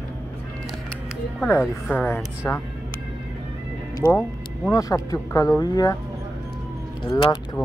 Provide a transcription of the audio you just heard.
Qual è la differenza? Boh, uno ha più calorie e l'altro.